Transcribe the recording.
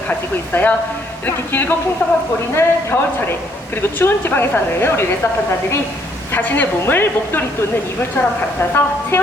가지고 있어요. 이렇게 길고 풍성한 꼬리는 겨울철에 그리고 추운 지방에 사는 우리 레서판다들이 자신의 몸을 목도리 또는 이불처럼 감싸서.